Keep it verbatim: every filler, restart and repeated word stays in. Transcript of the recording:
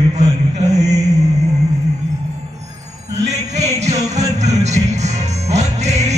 बन गए। लिखे जो खत तुझे वो तेरी।